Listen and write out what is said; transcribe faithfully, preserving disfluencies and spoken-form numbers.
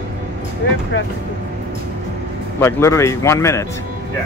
Very practical. Like literally one minute.